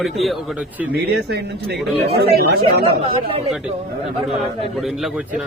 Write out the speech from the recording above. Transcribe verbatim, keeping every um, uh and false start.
ఒకటి వచ్చింది. Media side నుంచి నెగిటివ్ ఒకటి ఇప్పుడు ఇప్పుడు ఇంట్లోకి వచ్చిన.